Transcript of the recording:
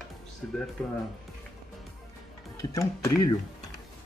Se der pra... Aqui tem um trilho.